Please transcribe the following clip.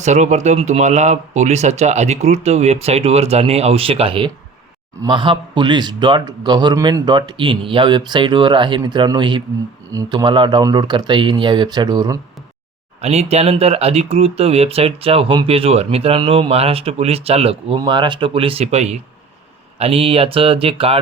सर्वप्रथम तुम्हाला पोलिसाच्या अधिकृत वेबसाईटवर जाणे आवश्यक आहे. mahapolice.government.in या वेबसाईटवर आहे मित्रांनो, ही तुम्हाला डाउनलोड करता येईल या वेबसाईटवरून. आणि त्यानंतर अधिकृत वेबसाईटच्या होमपेजवर मित्रांनो, महाराष्ट्र पोलीस चालक व महाराष्ट्र पोलीस शिपाई आणि याचं जे कार्ड.